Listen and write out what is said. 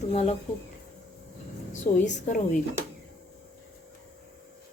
तुम्हाला खूप सोयीस्कर होईल.